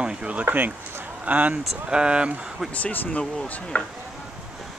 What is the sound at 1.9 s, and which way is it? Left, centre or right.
Speech, centre.